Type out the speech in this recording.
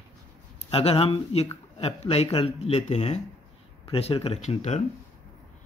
अगर हम ये अप्लाई कर लेते हैं pressure correction term.